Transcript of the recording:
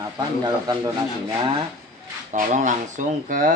Menyalurkan donasinya, tolong langsung ke